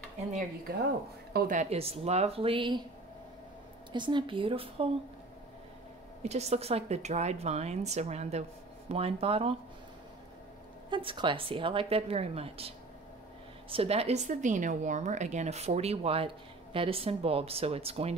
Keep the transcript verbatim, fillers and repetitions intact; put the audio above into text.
And there you go. Oh, that is lovely. Isn't that beautiful? It just looks like the dried vines around the wine bottle. That's classy. I like that very much. So that is the Vino warmer. Again, a forty watt Edison bulb, so it's going